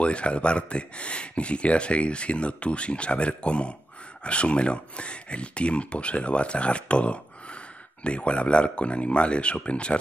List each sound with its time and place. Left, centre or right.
0.0 s speech: left